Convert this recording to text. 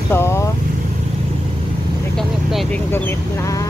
So, hindi kami pwedeng gumit na.